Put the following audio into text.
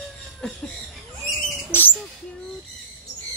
They're so cute.